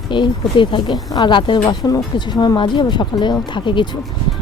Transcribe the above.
এই হতেই থাকে। আর রাতের বাসনও কিছু সময় মাজি, আবার সকালেও থাকে কিছু।